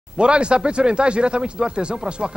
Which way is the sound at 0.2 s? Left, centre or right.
Right.